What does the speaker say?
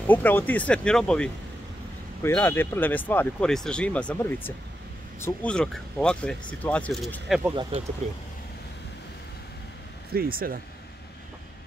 Upravo ti sretni robovi koji rade prljave stvari u korist režima za mrvice su uzrok ovakve situacije u društvu. Evo pogledajte elektroprivredu. 3 i 7.